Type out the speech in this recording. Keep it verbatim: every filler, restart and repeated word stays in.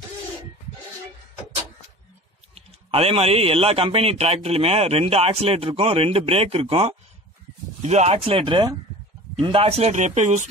அதே மாதிரி எல்லா கம்பெனி டிராக்டர்லையுமே ரெண்டு ஆக்சிலேட்டர் இருக்கும், ரெண்டு பிரேக் இருக்கும். இது ஆக்சிலேட்டரு. இந்த ஆக்சிலேட்டர் எப்போ யூஸ்